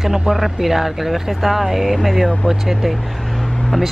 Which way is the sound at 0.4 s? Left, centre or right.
Centre.